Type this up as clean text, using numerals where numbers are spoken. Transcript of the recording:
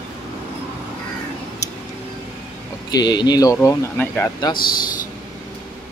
Okey, ini lorong nak naik ke atas.